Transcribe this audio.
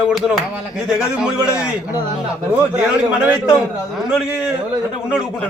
కొడుతున్నాం. ఇది తెగది ముడిపడదు. ఇది లేనోడికి మనమే ఇస్తాం, ఉన్నోడికి అంటే ఉన్నోడు ఊరుకుంటాడు.